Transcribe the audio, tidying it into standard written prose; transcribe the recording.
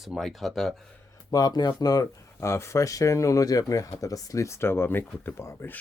Mic হাতা, বা আপনি আপনার ফ্যাশন অনুযায়ী আপনি হাতাটা স্লিভসটা বা মেক করতে পারবেন।